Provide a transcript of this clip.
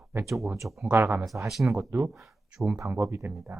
왼쪽 오른쪽 번갈아 가면서 하시는 것도 좋은 방법이 됩니다.